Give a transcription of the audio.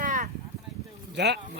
जा.